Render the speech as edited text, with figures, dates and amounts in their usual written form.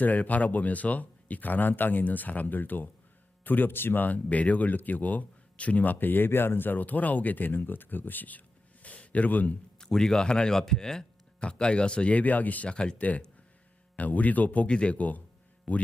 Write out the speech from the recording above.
이스라엘 바라보면서 이 가나안 땅에 있는 사람들도 두렵지만 매력을 느끼고 주님 앞에 예배하는 자로 돌아오게 되는 것, 그것이죠. 여러분, 우리가 하나님 앞에 가까이 가서 예배하기 시작할 때 우리도 복이 되고.